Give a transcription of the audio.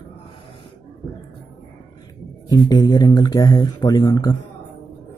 Interior angle क्या है polygon का?